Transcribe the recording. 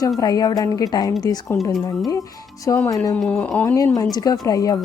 Fry అవ్వడానికి time తీసుకుంటుందండి. So మనము onion మంచిగా ఫ్రై.